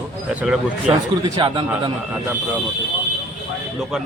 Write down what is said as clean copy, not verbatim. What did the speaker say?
या सगळ्या गोष्टी आहेत. संस्कृतीचे आदानप्रदान होते. आदानप्रदान होते लोकांना.